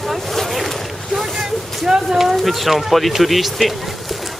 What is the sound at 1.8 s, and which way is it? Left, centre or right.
Speech, centre.